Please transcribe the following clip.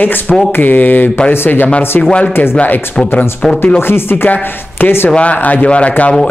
Expo que parece llamarse igual, que es la Expo Transporte y Logística, que se va a llevar a cabo.